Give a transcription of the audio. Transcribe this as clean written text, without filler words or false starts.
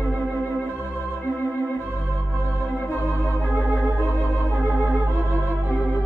(no speech)